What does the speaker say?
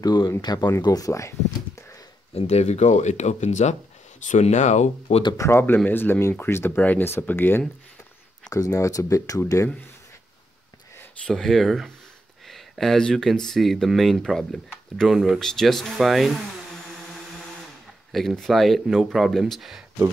to tap on GoFly, and there we go, it opens up. So now what the problem is, let me increase the brightness up again because now it's a bit too dim. So here, as you can see, the main problem, the drone works just fine. I can fly it, no problems. But